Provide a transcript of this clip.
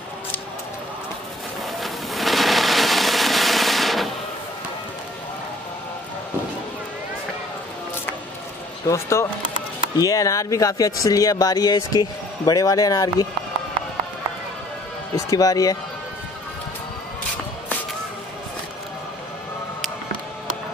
दोस्तों ये अनार भी काफ़ी अच्छे से लिया, बारी है इसकी, बड़े वाले अनार की इसकी बारी है।